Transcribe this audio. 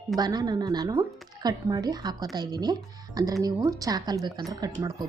ಬನಾನನ ನಾನು ಕಟ್ ಮಾಡಿ ಹಾಕೋತಾ ಇದ್ದೀನಿ. ಅಂದರೆ ನೀವು ಚಾಕಲ್ಲಿ ಬೇಕಂದ್ರೆ ಕಟ್ ಮಾಡ್ಕೊ.